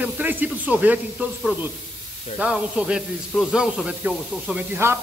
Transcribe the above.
Temos três tipos de solvente em todos os produtos. Tá? Um solvente de explosão, um solvente que é o solvente rápido.